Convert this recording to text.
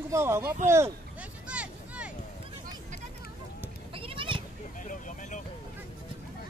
Ke bawah buat apa? Bagi dia balik.